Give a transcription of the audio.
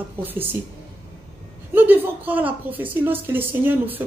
Prophétie. Nous devons croire la prophétie lorsque le Seigneur nous fait.